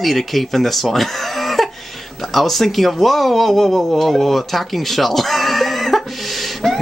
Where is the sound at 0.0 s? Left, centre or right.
Centre.